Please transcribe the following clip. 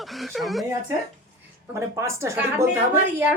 সামনেই আছে, মানে 5টা সঠিক বলতে হবে।